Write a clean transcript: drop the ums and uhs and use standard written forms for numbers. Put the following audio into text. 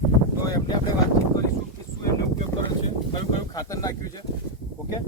તો એમને આપણે વાતચીત કરીશું કે શું એમને ઉપયોગ કર્યો છે, કયું કયું ખાતર નાખ્યું છે. ઓકે.